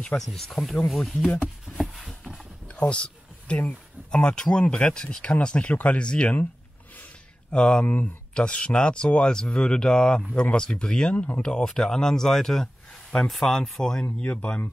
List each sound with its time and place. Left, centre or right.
0.2 s speech: centre
1.2 s speech: centre
1.8 s a sound: centre
2.7 s a sound: centre
4.1 s speech: centre
7.5 s speech: centre
7.8 s speech: left; by 14.0 s centre
14.2 s speech: centre